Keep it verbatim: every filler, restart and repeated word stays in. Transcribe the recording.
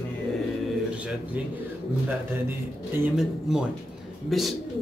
رجعت لي من بعد هذه ايامات. المهم باش.